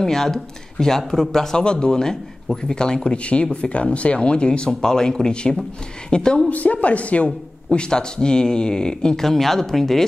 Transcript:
Encaminhado já para Salvador, né? Porque fica lá em Curitiba, fica não sei aonde, em São Paulo, aí em Curitiba. Então, se apareceu o status de encaminhado para o endereço,